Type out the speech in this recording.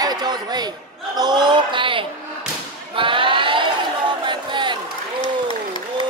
ចូលសវីដូកែបាយល្អមែនទែនអូ។